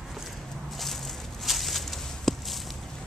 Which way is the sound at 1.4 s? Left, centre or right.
Centre.